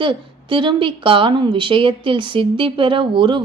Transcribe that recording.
திரும்பிக் காணும் விஷயத்தில் சித்தி பெற ஒரு.